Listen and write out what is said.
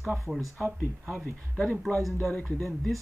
Scaffold is having. That implies indirectly then this